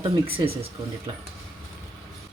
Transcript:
Mix చేసేసుకోండి ఇట్లా.